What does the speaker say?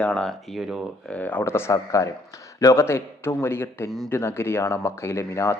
ഈ ഒരു അവിടുത്തെ സർക്കാർ. ലോകത്തെ ഏറ്റവും വലിയ ടെൻറ്റ് നഗരിയാണ് മക്കയിലെ മിനാ.